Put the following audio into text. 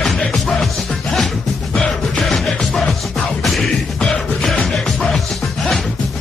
Express. American Express. American Express.